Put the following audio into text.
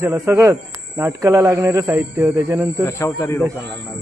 सगळंच नाटकाला लागणारं साहित्य, त्याच्यानंतर दशावतारी लोकांना लागणार.